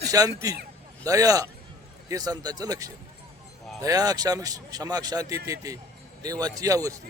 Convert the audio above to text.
शांती, दया हे संतांचं लक्ष. दया, क्षमा, शांती तेथे देवाची अवस्थी.